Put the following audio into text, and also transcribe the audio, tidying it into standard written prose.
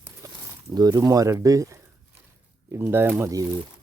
ഇതൊരു മരട് ഉണ്ടായാൽ മതി.